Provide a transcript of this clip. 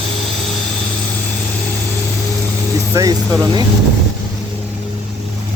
І з цієї сторони.